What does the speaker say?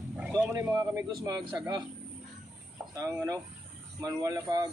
So amo ni mga kamigos magsaga sang ano, manual na pag.